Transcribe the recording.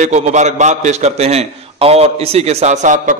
को मुबारकबाद पेश करते हैं और इसी के साथ साथ।